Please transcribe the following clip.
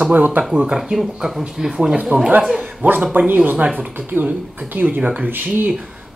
Собой вот такую картинку, как в телефоне в том, да? Можно по ней узнать, вот какие у тебя ключи.